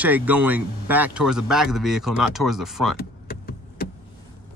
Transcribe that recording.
Going back towards the back of the vehicle, not towards the front.